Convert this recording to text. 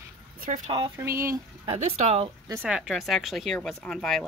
Thrift haul for me. This doll, this hat dress actually here was on Violette.